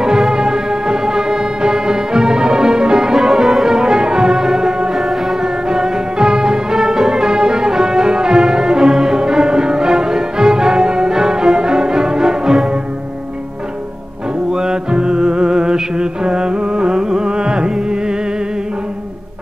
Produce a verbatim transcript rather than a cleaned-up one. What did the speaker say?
وتشتهي.